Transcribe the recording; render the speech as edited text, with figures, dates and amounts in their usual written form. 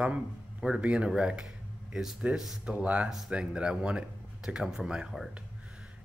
I were to be in a wreck, is this the last thing that I want it to come from my heart?